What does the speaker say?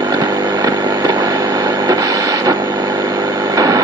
(no speech)